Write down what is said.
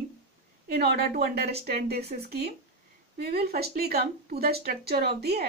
In order to understand this scheme, we will firstly come to the structure of the